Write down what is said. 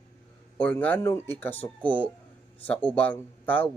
Or nganong ikasuko sa ubang tawo.